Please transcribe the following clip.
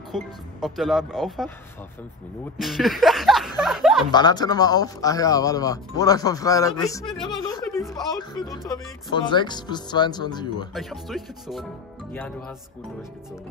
Guckt, ob der Laden auf hat. Vor 5 Minuten. Und wann hat er nochmal auf? Ach ja, warte mal. Montag von Freitag bis... Ich bin immer noch in diesem Outfit unterwegs. Von 6 bis 22 Uhr. Ich hab's durchgezogen. Ja, du hast es gut durchgezogen.